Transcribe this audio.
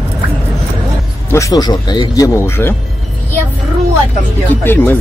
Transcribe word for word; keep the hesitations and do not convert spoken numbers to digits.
Ну что, Жорка, и где мы уже? В Европе. Теперь мы